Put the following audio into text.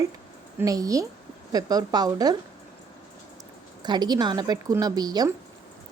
నెయ్యి, pepper powder, కడిగి నానబెట్టుకున్న బియ్యం.